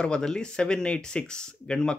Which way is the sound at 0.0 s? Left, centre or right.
Centre.